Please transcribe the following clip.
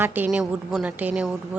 ট্রেনে উঠবো না, ট্রেনে উঠবো।